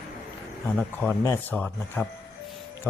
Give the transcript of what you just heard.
นครแม่สอดนะครับ